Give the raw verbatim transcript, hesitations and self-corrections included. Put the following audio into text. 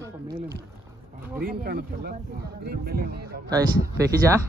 ಮೇಲೆ ಗ್ರೀನ್ ಕಾಣುತ್ತಲ್ಲ, ಅದ್ರ ಮೇಲೆ. Guys, बेखिजा।